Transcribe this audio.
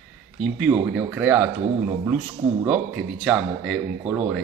In più ne ho creato uno blu scuro, che diciamo è un colore